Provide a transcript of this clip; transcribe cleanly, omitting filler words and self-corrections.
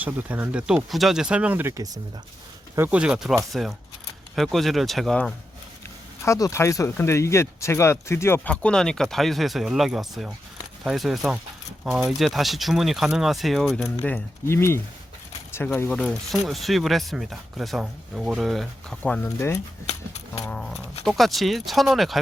하셔도 되는데, 또 부자재 설명드릴 게 있습니다. 별꽂이가 들어왔어요. 별꽂이를 제가 하도 다이소, 근데 이게 제가 드디어 받고 나니까 다이소에서 연락이 왔어요. 다이소에서 이제 다시 주문이 가능하세요 이랬는데 이미 제가 이거를 수입을 했습니다. 그래서 요거를 갖고 왔는데 똑같이 1,000원에